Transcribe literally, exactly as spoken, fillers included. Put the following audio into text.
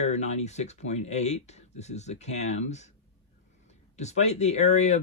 ninety-six point eight. This is the C A M S. Despite the area